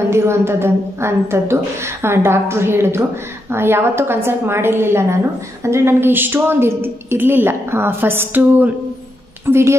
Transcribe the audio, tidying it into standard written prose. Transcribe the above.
ಬಂದಿರುವಂಥದ್ದು ಅಂಥದ್ದು ಡಾಕ್ಟ್ರು ಹೇಳಿದ್ರು. ಯಾವತ್ತೂ ಕನ್ಸಲ್ಟ್ ಮಾಡಿರಲಿಲ್ಲ ನಾನು. ಅಂದರೆ ನನಗೆ ಇಷ್ಟೊಂದು ಇರಲಿಲ್ಲ. First video.